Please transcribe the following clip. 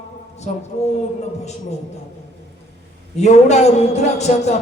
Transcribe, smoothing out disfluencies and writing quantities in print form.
संपूर्ण भस्म होतात. एवढा रुद्राक्षाचा.